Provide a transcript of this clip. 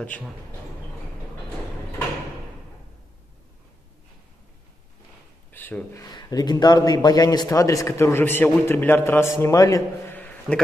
Все. Легендарный баянист адрес, который уже все ультра миллиард раз снимали. На